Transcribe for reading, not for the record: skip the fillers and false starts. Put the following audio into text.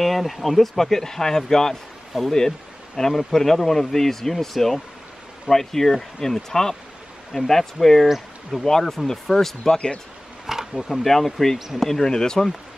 And on this bucket, I have got a lid, and I'm gonna put another one of these Unisil right here in the top, and that's where the water from the first bucket will come down the creek and enter into this one.